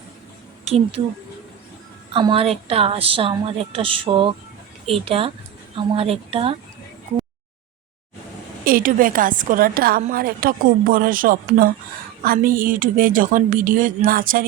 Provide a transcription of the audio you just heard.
কিন্তু আমার একটা আশা, আমার একটা শখ, এটা আমার একটা ইউটিউবে কাজ করাটা আমার একটা খুব বড় স্বপ্ন। আমি ইউটিউবে যখন ভিডিও না ছাড়ি।